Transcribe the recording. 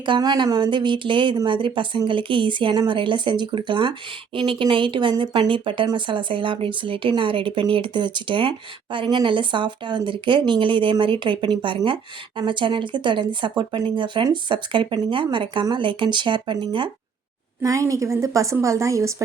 நம்ம வந்து வீட்டிலேயே இது மாதிரி பசங்களுக்கு ஈஸியான முறையில் செஞ்சு கொடுக்கலாம். இன்றைக்கி நைட்டு வந்து பன்னீர் பட்டர் மசாலா செய்யலாம் அப்படின்னு சொல்லிட்டு நான் ரெடி பண்ணி எடுத்து வச்சுட்டேன். பாருங்கள், நல்லா சாஃப்டாக வந்திருக்கு. நீங்களும் இதே மாதிரி ட்ரை பண்ணி பாருங்கள். நம்ம சேனலுக்கு தொடர்ந்து சப்போர்ட் பண்ணுங்கள் ஃப்ரெண்ட்ஸ். சப்ஸ்கிரைப் பண்ணுங்கள், மறக்காமல் like and share பண்ணுங்கள். நான் இன்றைக்கி வந்து பசும்பால் தான் யூஸ்.